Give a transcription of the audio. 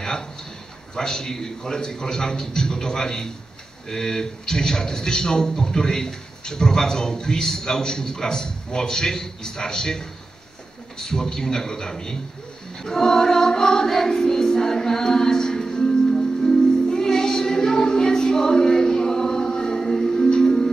Wasi koledzy i koleżanki przygotowali część artystyczną, po której przeprowadzą quiz dla uczniów klas młodszych i starszych z słodkimi nagrodami. Korowodem z Sarmaci, nieśmy dumnie swoje głowy.